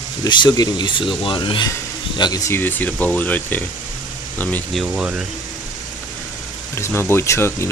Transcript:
So they're still getting used to the water. Y'all can see the bubbles right there. That means new water. But it's my boy Chuck, you know.